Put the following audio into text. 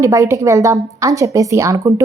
బయటకు వెళ్దాం అని చెప్పేసి అనుకుంటూ.